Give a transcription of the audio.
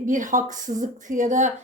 Bir haksızlık ya da